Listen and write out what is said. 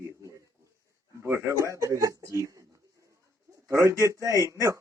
Фігурку, бо живе бездітно. Про дітей не.